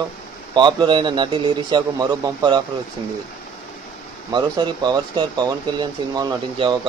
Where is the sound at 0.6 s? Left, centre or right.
Centre.